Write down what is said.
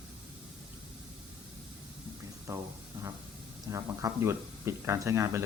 Play Store นะครับ บังคับหยุดปิดการใช้งานไปเลย